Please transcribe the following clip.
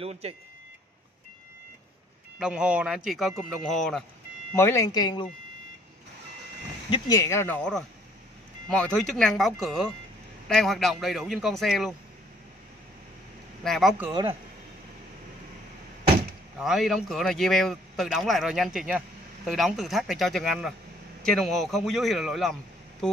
Luôn chị. Đồng hồ nè anh chị coi cụm đồng hồ nè, mới lên keng luôn. Nhích nhẹ cái là nổ rồi. Mọi thứ chức năng báo cửa đang hoạt động đầy đủ trên con xe luôn. Nè báo cửa nè. Đấy, đóng cửa này, dây beo tự đóng lại rồi nha anh chị nha. Tự đóng tự thắt để cho Trần Anh rồi. Trên đồng hồ không có dấu hiệu là lỗi lầm.